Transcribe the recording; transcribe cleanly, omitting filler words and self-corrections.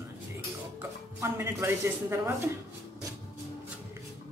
ఇంకొక 1 minute fry చేసిన తర్వాత.